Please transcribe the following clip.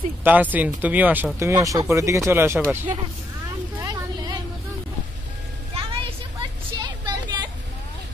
তাহসিন তুমিও আসো, তুমিও আসো, উপরের দিকে চলে আসো আবার।